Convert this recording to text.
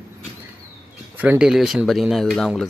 Front elevation பார்த்தீங்கன்னா இதுதான் உங்களுக்கு.